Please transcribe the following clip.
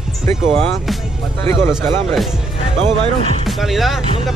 Rico, ¿ah? Rico los calambres. Vamos, Byron. Calidad, nunca.